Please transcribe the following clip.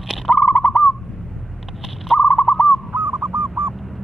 (no speech)